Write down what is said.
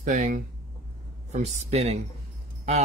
Thing from spinning.